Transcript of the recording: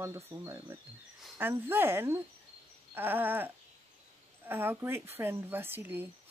Wonderful moment. And then our great friend Vassily.